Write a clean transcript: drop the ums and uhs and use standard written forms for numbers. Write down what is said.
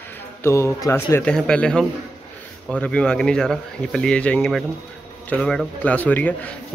तो क्लास लेते हैं पहले हम, और अभी मैं आगे नहीं जा रहा, ये पहले ये जाएंगे मैडम। चलो मैडम क्लास हो रही है।